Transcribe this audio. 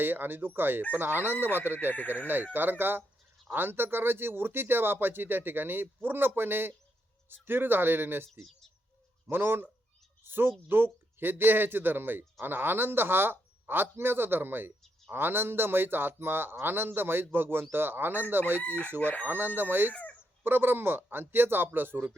आहे आणि दुःख आहे, पण आनंद मात्र त्या ठिकाणी नाही. कारण का, अंतःकरणाची वृत्ती त्या बापाची त्या ठिकाणी पूर्णपणे स्थिर झालेली नसती. म्हणून सुख दुःख हे देहाचे धर्म आहे आणि आनंद हा आत्म्याचा धर्म आहे. आनंदमयीच आत्मा, आनंदमयीच भगवंत, आनंदमयीच ईश्वर, आनंदमयीच परब्रह्म आणि तेच आपलं स्वरूप.